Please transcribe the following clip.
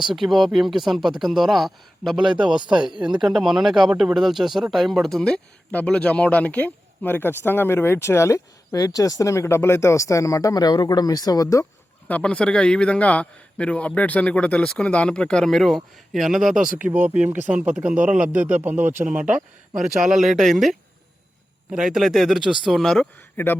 Sukhibhava PM Kisan పథకం ద్వారా డబ్బులు అయితే వస్తాయి. ఎందుకంటే మొన్ననే కాబట్టి విడుదల చేశారు, టైం పడుతుంది డబ్బులు జమ అవడానికి. మరి ఖచ్చితంగా మీరు వెయిట్ చేయాలి. వెయిట్ చేస్తేనే మీకు డబ్బులు అయితే వస్తాయన్నమాట. మరి ఎవరు కూడా మిస్ అవ్వద్దు. తప్పనిసరిగా ఈ విధంగా మీరు అప్డేట్స్ అన్ని కూడా తెలుసుకుని దాని ప్రకారం మీరు ఈ అన్నదాత సుఖీభవ పిఎం కిసాన్ పథకం ద్వారా లబ్ధి అయితే పొందవచ్చు అనమాట. మరి చాలా లేట్ అయింది, రైతులైతే ఎదురు చూస్తూ ఉన్నారు ఈ డబ్బు.